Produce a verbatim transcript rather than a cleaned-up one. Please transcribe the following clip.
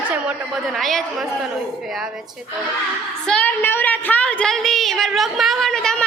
છે મોટો બધો ને અહીંયા જ મસ્ત નો આવે છે. તો સર, નવરા થાવ જલ્દી, મારા બ્લોગમાં આવવાનું તમારે.